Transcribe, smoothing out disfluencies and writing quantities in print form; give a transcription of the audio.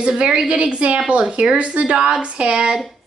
Is a very good example of here's the dog's head.